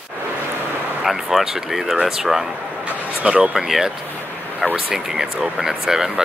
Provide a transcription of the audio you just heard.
Unfortunately, the restaurant is not open yet. I was thinking it's open at 7, but